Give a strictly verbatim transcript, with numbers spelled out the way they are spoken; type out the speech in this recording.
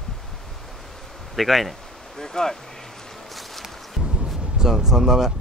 でかいね。でかい。じゃあさん打目。